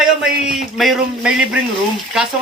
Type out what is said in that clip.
May room, may libreng room. Kaso